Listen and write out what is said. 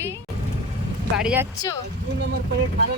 বাড়ি যাচ্ছ?